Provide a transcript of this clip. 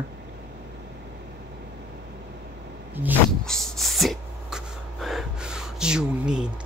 You sick. You need